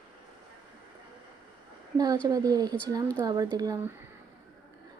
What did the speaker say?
ঢাকা চাপা দিয়ে রেখেছিলাম, তো আবার দেখলাম।